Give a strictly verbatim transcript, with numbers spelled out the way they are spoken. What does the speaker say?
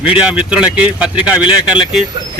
Media మిత్రులకి, పత్రికా విలేకరులకి.